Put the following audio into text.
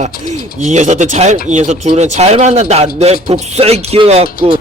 이 녀석 둘은 잘 만난다. 내 복수의 기회갖고.